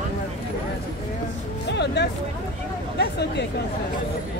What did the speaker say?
Oh, that's okay, Council.